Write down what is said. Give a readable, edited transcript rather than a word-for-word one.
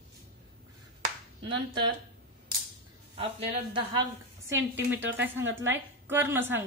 नंतर आपल्याला 10 सेंटीमीटर काय सांगितलंय, कर्ण सांगितलं.